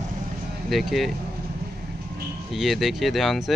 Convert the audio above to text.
देखिए, ये देखिए ध्यान से।